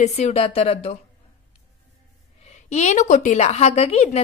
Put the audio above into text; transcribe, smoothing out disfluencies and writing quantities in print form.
Received ಆ ಥರದ್ದು ಏನು ಕೊಟ್ಟಿಲ್ಲ. ಹಾಗಾಗಿ ಇದನ್ನ.